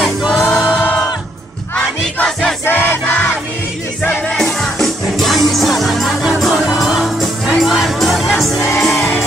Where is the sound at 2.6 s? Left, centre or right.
Left.